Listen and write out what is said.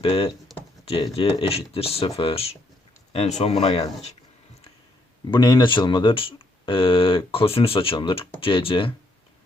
B, C, C eşittir 0. En son buna geldik. Bu neyin açılımıdır? Kosinüs açılımıdır. CC.